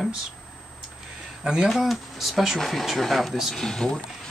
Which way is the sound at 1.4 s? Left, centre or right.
Centre.